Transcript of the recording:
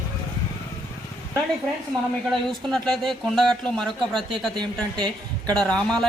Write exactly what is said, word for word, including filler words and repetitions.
చూడండి ఫ్రెండ్స్, మనం ఇక్కడ చూసుకున్నట్లయితే కొండగట్లో మరొక ప్రత్యేకత ఏమిటంటే ఇక్కడ రామాలయం.